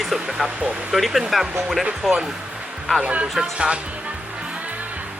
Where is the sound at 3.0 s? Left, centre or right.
Right.